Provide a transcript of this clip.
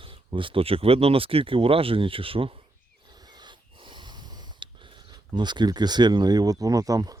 Листочок. Видно, наскільки вражені, чи що? Наскільки сильно. І от воно там.